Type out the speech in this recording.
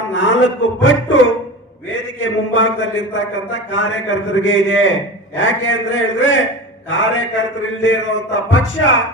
4 ಪಟ್ಟು ವೇದಿಕೆ ಮುಂಭಾಗದಲ್ಲಿರ್ತಕ್ಕಂಥ ಕಾರ್ಯಕರ್ತರಿಗೆ ಇದೆ. ಯಾಕೆ ಅಂದ್ರೆ ಹೇಳಿದ್ರೆ, ಕಾರ್ಯಕರ್ತರು ಇಲ್ಲದೆ ಇರುವಂತ ಪಕ್ಷ.